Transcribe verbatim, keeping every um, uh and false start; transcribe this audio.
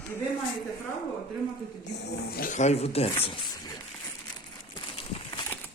І ви маєте право отримати тоді копію. Хай ведеться.